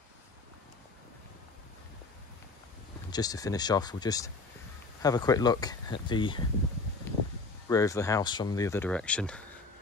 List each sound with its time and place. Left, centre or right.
3.1 s speech: centre
7.6 s speech: centre